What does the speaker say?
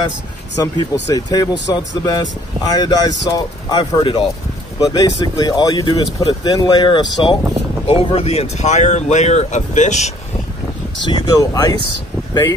Some people say table salt's the best, iodized salt, I've heard it all. But basically all you do is put a thin layer of salt over the entire layer of fish. So you go ice, bait.